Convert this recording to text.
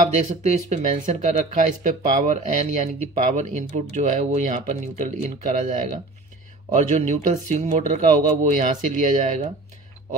आप देख सकते हो इस पे मेंशन कर रखा है, इस पे पावर एन यानी कि पावर इनपुट जो है वो यहाँ पर न्यूट्रल इन करा जाएगा और जो neutral swing motor का होगा वो यहाँ से लिया जाएगा।